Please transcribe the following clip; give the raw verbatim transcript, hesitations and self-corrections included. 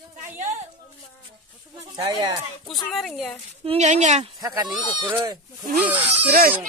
Saya. Kusuma ringya. Wngya wngya. Saka ning kuroi. Kuroi.